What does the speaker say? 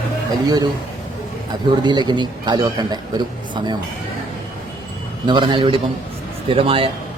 വലിയൊരു അഭിവൃദ്ധിയിലേക്ക് ഇനി കാലുവെക്കേണ്ട ഒരു സമയമാണ് എന്ന് പറഞ്ഞാൽ ഇവിടെ ഇപ്പം സ്ഥിരമായ